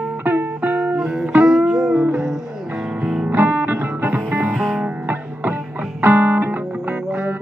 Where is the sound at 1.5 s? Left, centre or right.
Centre.